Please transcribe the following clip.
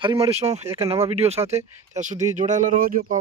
ફરી મળીશું એક નવા વીડિયો સાથે, ત્યાં સુધી જોડાયેલા રહો.